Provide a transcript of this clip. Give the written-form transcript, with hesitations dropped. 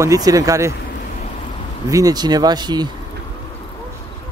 Condițiile în care vine cineva și